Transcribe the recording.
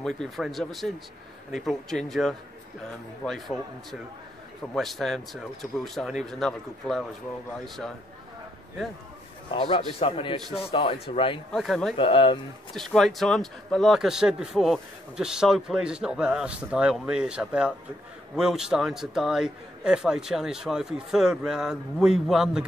We've been friends ever since. And he brought Ginger, Ray Fulton from West Ham to Wealdstone. He was another good player as well, Ray. So, yeah. I'll wrap this up anyway, 'cause it's starting to rain. Okay, mate. But just great times. But like I said before, I'm just so pleased. It's not about us today or me. It's about Wealdstone today, FA Challenge Trophy, third round. We won the